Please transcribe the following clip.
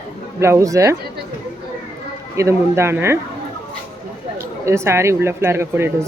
Blouse, இது முந்தான, இது சாரீ உள்ள ஃபுல்லாக இருக்கக்கூடிய டிசைன்.